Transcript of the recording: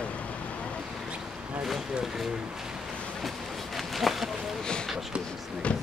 Hoş geldiniz.